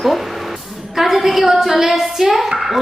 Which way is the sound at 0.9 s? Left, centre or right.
Centre.